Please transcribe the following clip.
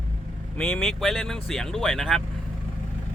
มี mix ไว้เล่นเครื่องเสียงด้วยนะครับ